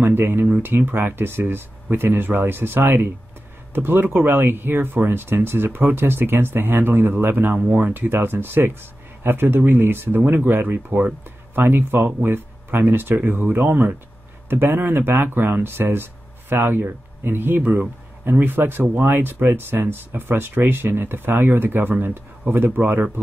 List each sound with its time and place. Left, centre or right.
0.0 s speech: right